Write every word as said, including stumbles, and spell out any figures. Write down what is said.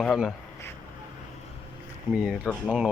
นะครับนะ มีรถน้องน